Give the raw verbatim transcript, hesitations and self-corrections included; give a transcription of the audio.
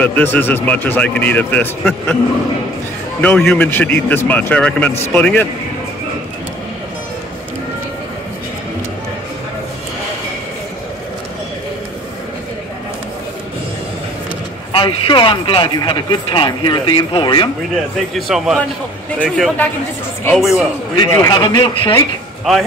But this is as much as I can eat of this. No human should eat this much. I recommend splitting it. I sure am glad you had a good time here at the Emporium. We did. Thank you so much. Wonderful. Make sure you Thank you. come back and visit us again Oh, we will. soon. Did We will. you have a milkshake? I